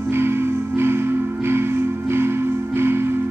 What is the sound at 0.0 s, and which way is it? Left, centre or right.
Music, right.